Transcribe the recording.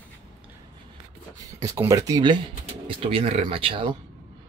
Es convertible. Esto viene remachado.